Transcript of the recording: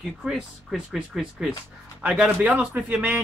You, Chris. Chris, Chris, Chris, Chris. I gotta be honest with you, man.